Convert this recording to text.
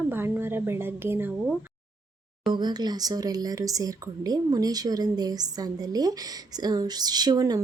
ಭಾನುವಾರ ಬೆಳಗ್ಗೆ ನಾವು ಯೋಗ ಕ್ಲಾಸವರೆಲ್ಲರೂ ಸೇರಿಕೊಂಡು ಮುನೇಶ್ವರನ ದೇವಸ್ಥಾನದಲ್ಲಿ ಶಿವನ.